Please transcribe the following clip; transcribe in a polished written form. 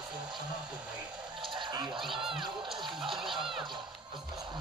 教わったなと思い、いい大人はそんなことも気づかなかったと恥ずかしく。